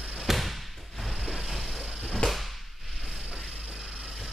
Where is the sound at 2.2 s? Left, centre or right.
Left.